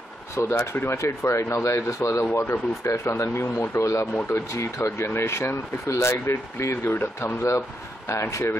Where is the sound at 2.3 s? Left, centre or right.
Left.